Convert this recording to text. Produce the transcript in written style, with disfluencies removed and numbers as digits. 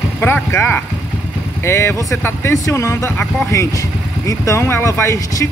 Pra cá, você tá tensionando a corrente. Então ela vai esticar.